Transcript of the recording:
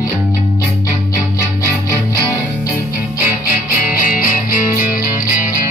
(no speech)